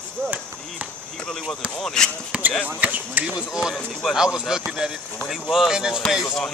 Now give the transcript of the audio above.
He really wasn't on it that much. When he was on it, I was looking at it. But when he was in his face.